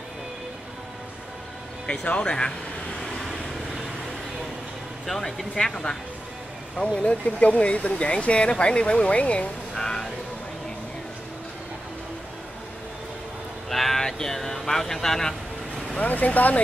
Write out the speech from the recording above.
Cây số đây hả? Số này chính xác không ta? Không thì nó chung chung thì tình trạng xe nó khoảng đi khoảng mười mấy ngàn. À, đi mười mấy ngàn nha. Là bao sang tên không? Đó, sang tên này.